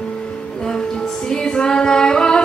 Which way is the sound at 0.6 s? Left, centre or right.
Centre.